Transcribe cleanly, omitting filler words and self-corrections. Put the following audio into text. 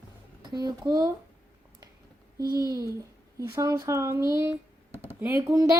그리고 이 이상한 사람이 레고인데.